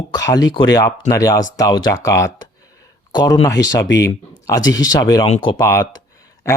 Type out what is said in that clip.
খালি করে আপনারে আজ দাও জাকাত। করোনা হিসাবে আজ হিসাবের অঙ্কপাত।